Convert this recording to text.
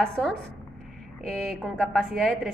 Vasos con capacidad de